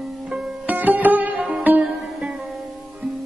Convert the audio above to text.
(no speech)